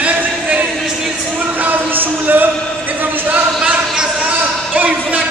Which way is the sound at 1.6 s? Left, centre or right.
Right.